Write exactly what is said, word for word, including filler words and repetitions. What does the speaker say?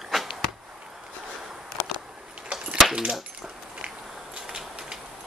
Là.